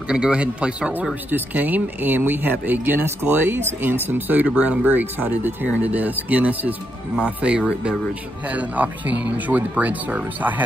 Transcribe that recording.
We're gonna go ahead and place our order. Service just came, and we have a Guinness glaze and some soda bread. I'm very excited to tear into this. Guinness is my favorite beverage. I've had an opportunity to enjoy the bread service. I have